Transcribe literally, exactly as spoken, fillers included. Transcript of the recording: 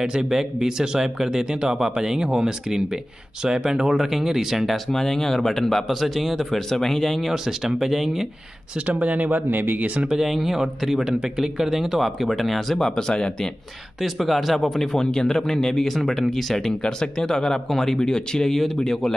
से बैक बीच से स्वाइप कर देते हैं तो आप आप आ जाएंगे होम स्क्रीन पे। Swipe and hold रखेंगे, रिसेंट टास्क में आ जाएंगे। अगर बटन वापस से चाहिए तो फिर से वहीं जाएंगे और सिस्टम पे जाएंगे। सिस्टम पे जाने के बाद नेविगेशन पे जाएंगे और थ्री बटन पे क्लिक कर देंगे तो आपके बटन यहाँ से वापस आ जाते हैं। तो इस प्रकार से आप अपने फ़ोन के अंदर अपने नेविगेशन बटन की सेटिंग कर सकते हैं। तो अगर आपको हमारी वीडियो अच्छी लगी हो तो वीडियो को।